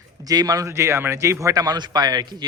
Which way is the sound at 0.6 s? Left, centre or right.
Right.